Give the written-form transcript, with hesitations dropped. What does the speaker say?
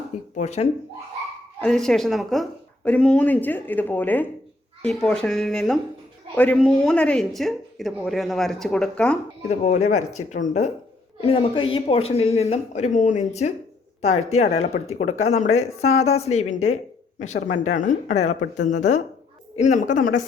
ഈ പോർഷൻ. അതിനുശേഷം നമുക്ക് ഒരു 3 ഇഞ്ച് ഇതുപോലെ ഈ പോർഷനിൽ നിന്നും ഒരു 3.5 ഇഞ്ച് ഇതുപോലെ ഒന്ന് വരച്ച് കൊടുക്കാം. ഇതുപോലെ വരച്ചിട്ടുണ്ട്. ഇനി നമുക്ക് ഈ പോർഷനിൽ നിന്നും ഒരു 3 ഇഞ്ച് താഴ്ത്തി അടയാളപ്പെടുത്തി കൊടുക്കാം. നമ്മുടെ സാധാ സ്ലീവിന്റെ മെഷർമെൻറ്റാണ് അടയാളപ്പെടുത്തുന്നത്. ഇനി നമുക്ക് നമ്മുടെ